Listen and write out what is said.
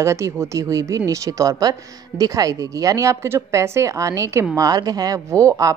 प्रगति होती हुई भी निश्चित तौर पर दिखाई देगी। यानी आपके जो पैसे आने के मार्ग हैं वो आप।